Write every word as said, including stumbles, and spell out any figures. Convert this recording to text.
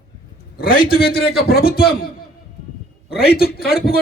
రైతు వ్యతిరేక ప్రభుత్వం, రైతు కడుపు.